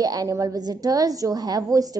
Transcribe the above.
Animal visitors जो है वो।